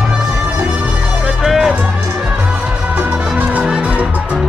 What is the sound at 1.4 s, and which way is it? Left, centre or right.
Music, centre.